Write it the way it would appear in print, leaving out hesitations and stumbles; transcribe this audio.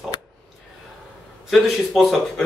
Следующий способ.